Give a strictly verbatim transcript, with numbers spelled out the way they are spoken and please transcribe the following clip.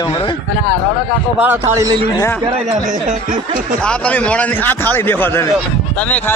અને આ રોડો કાકો બાળો થાળી લઈ લીધી. આ તમે મોડાની આ થાળી દેખો તમે. તમે.